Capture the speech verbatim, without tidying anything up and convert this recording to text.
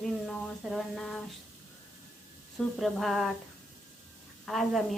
मैत्रिणींनो, सर्वांना सुप्रभात. आज आम्ही.